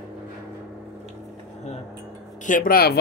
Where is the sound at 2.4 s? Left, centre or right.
Left.